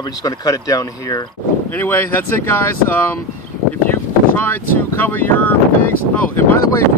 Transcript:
We're just going to cut it down here. Anyway, that's it, guys. If you try to cover your figs, oh, and by the way, if